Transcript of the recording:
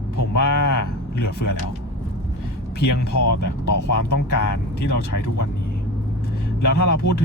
ผมว่าเหลือเฟือแล้ว เพียงพอแต่ต่อความต้องการที่เราใช้ทุกวันนี้ แล้วถ้าเราพูดถึง